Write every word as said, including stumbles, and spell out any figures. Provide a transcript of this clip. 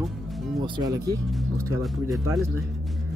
Vou mostrar ela aqui, mostrar ela por detalhes, né?